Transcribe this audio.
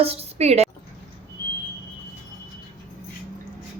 Speed आहे.